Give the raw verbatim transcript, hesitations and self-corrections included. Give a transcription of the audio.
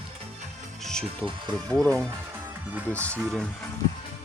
Щиток приборів буде сірим.